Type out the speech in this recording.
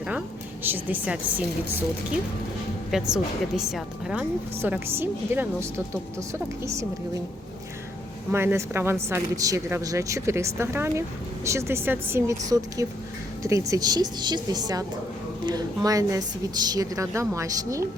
67%, 550 грамів, 47,90, тобто 48 гривень. Майонез провансаль від Щедра вже 400 грамів, 67%, 36,60. Майонез від Щедра домашній.